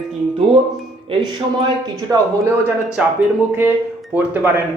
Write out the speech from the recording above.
কিন্তু এই সময় কিছুটা হলেও যেন চাপের মুখে পড়তে পারেন।